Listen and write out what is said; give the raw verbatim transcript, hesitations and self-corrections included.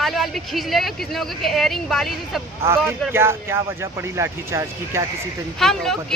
बाल वाल भी खींच ले गए, किस लोगों के इयरिंग बाली सब। आखिर क्या क्या वजह पड़ी लाठीचार्ज की? क्या किसी तरीके हम लोग।